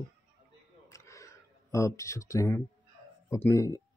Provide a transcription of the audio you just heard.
आप देख सकते हैं अपने।